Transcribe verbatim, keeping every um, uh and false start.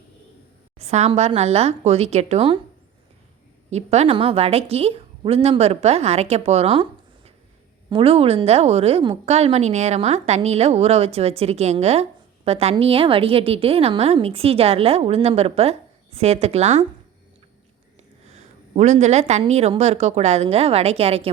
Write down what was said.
சாம்பார் நல்லா கொதிக்கட்டும். இப்போ நம்ம வடைக்கு உளுந்தம்பருப்பை அரைக்க போகிறோம். முழு உளுந்தை ஒரு முக்கால் மணி நேரமாக தண்ணியில் ஊற வச்சு வச்சுருக்கேங்க. இப்போ தண்ணியை வடிகட்டிட்டு நம்ம மிக்சி ஜாரில் உளுந்தம்பருப்பை சேர்த்துக்கலாம். உளுந்தில் தண்ணி ரொம்ப இருக்கக்கூடாதுங்க வடைக்கு அரைக்கும்.